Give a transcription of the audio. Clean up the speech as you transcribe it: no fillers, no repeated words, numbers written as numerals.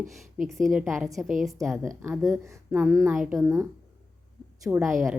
മിക്സിയിലിട്ട് അരച്ച പേസ്റ്റാണ് അത്. നന്നായിട്ടൊന്ന് ചൂടായി വരട്ടെ.